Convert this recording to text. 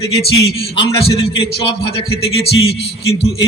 গেছি, আমরা সেদিনকে চপ ভাজা খেতে গেছি, কিন্তু।